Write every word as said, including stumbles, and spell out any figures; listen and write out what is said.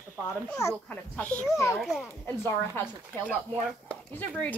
The bottom, she will kind of tuck her tail, and Zara has her tail up more. These are very